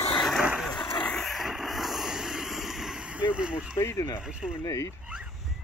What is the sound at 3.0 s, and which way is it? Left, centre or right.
Speech, right.